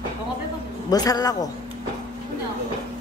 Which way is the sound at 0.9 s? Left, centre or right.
Centre.